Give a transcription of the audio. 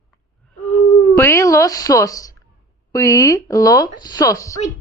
Пилосос. Пилосос.